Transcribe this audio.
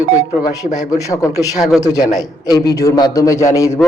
Kuwait প্রবাসী ভাই বোন সকলকে স্বাগত জানাই। এই ভিডিওর মাধ্যমে জানিয়ে দিব।